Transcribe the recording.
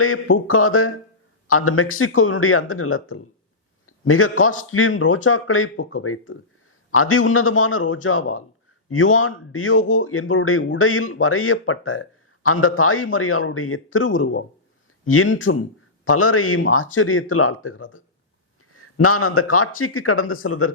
பூக்காத அந்த மெக்சிகோவினுடைய அந்த நிலத்தில் மிக காஸ்ட்லியின் ரோஜாக்களை பூக்க வைத்து அதி உன்னதமான ரோஜாவால் யுவான் டியோகோ என்பவருடைய உடையில் வரையப்பட்ட அந்த தாய் மரியாளுடைய திருவுருவம் இன்றும் பலரையும் ஆச்சரியத்தில் ஆழ்த்துகிறது. நான் அந்த காட்சிக்கு கடந்து செல்வதற்கு